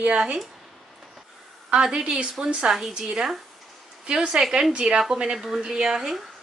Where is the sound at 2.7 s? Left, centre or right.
Centre.